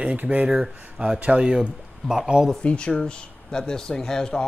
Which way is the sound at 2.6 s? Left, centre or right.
Left.